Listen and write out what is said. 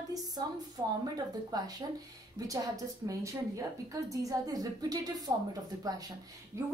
The some format of the question which I have just mentioned here, because these are the repetitive format of the question. You